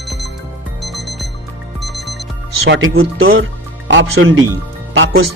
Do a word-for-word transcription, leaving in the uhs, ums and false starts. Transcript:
সঠিক উত্তর option D, পাকস্থলী।